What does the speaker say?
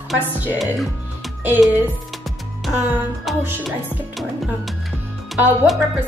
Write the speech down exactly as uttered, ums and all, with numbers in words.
Question is, um, oh shoot, I skipped one. Um, uh, what represents